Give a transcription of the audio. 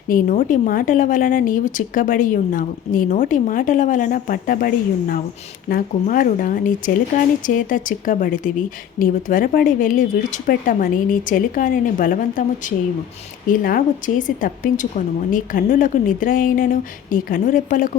నీ నోటి మాటల వలన నీవు చిక్కబడియున్నావు, నీ నోటి మాటల వలన పట్టబడియున్నావు. నా కుమారుడా, నీ చెలికాని చేత చిక్కబడితివి. నీవు త్వరపడి వెళ్ళి విడిచిపెట్టమని నీ చెలికానిని బలవంతము చేయుము. ఈలాగు చేసి తప్పించుకొనుము. నీ కన్నులకు నిద్ర అయినను నీ కనురెప్పలకు.